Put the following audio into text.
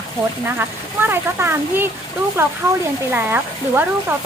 คตนะคะ เมื่อไรก็ตามที่ลูกเราเข้าเรียนไปแล้ว หรือว่าลูกเรา